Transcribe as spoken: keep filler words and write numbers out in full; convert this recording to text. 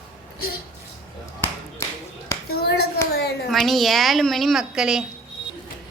மணி ஏழு மணி மக்களே.